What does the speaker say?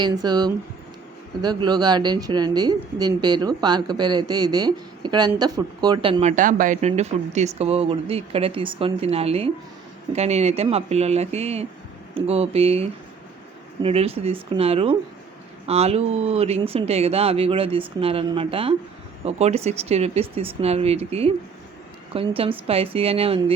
ఇదో glow garden చూడండి, దీని పేరు, పార్క్ పేరు అయితే ఇదే. ఇక్కడ అంతా ఫుడ్ కోర్ట్ అనమాట. బయట నుండి ఫుడ్ తీసుకోపోకూడదు, ఇక్కడే తీసుకొని తినాలి. ఇంకా నేనైతే మా పిల్లలకి గోపి నూడిల్స్ తీసుకున్నారు. ఆలు రింగ్స్ ఉంటాయి కదా, అవి కూడా తీసుకున్నారనమాట. ఒక్కోటి 60 రూపీస్ తీసుకున్నారు వీటికి. కొంచెం స్పైసీగానే ఉంది.